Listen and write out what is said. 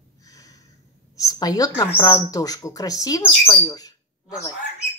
Споет нам про Антошку. Красиво споешь? Давай.